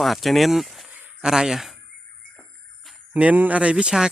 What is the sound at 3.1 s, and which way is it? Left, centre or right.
Speech, right.